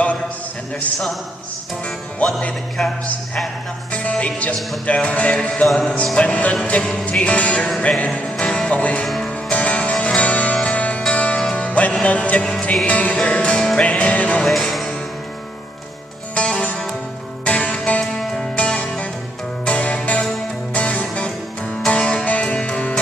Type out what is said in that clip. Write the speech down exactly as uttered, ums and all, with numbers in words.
Daughters and their sons. One day the cops had had enough. They just put down their guns when the dictator ran away. When the dictator ran away.